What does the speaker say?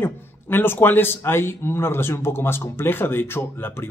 En los cuales hay una relación un poco más compleja. De hecho, la